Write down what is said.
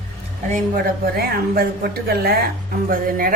அதையும் போட போகிறேன். 50 பொட்டுக்கடலை, 50.